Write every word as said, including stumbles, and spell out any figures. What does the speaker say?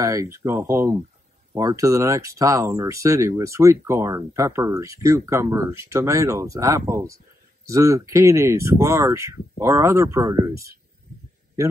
Bags go home or to the next town or city with sweet corn, peppers, cucumbers, tomatoes, apples, zucchini, squash, or other produce.